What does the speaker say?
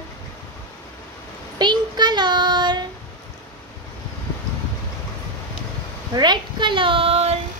Pink color, red color.